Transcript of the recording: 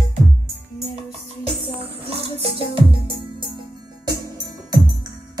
Narrow streets of cobblestone.